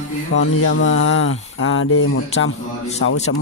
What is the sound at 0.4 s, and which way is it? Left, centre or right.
Speech, left.